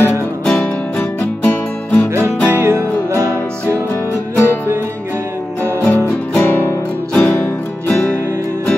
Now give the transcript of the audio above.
And realize you're living in the golden years.